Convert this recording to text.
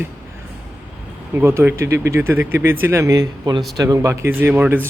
গত একটি ভিডিওতে দেখতে পেয়েছিলাম আমি বোনাসটা এবং বাকি যে মনিটাইজেশন।